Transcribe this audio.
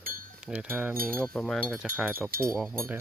เดี๋ยวถ้ามีงบประมาณก็จะขายตัวผู้ออกหมดเลย